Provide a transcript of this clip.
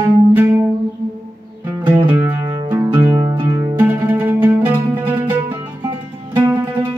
(no speech)